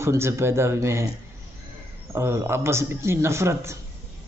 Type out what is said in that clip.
खून से पैदा हुए हैं और आपस में इतनी नफ़रत।